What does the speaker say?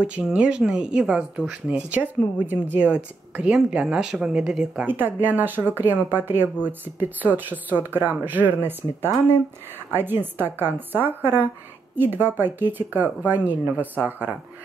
Очень нежные и воздушные. Сейчас мы будем делать крем для нашего медовика. Итак, для нашего крема потребуется 500-600 грамм жирной сметаны, 1 стакан сахара и 2 пакетика ванильного сахара.